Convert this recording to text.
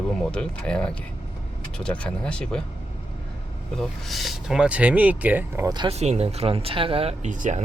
모드 다양하게 조작 가능하시고요. 그래서 정말 재미있게 탈 수 있는 그런 차가 이지 않.